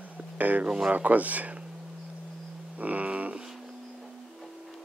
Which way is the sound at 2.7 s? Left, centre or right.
Right.